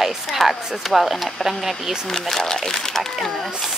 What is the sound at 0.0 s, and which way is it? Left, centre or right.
Speech, centre.